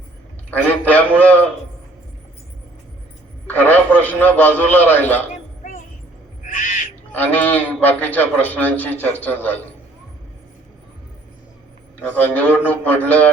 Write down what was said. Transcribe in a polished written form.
आणि त्यामुळं खरा प्रश्न बाजूला राहिला आणि बाकीच्या प्रश्नांची चर्चा झाली. आता निवडणूक म्हटलं.